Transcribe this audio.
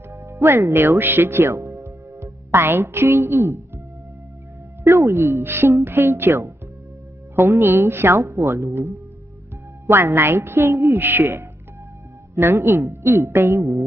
问刘十九，白居易。陆以新醅酒，红泥小火炉。晚来天欲雪，能饮一杯无？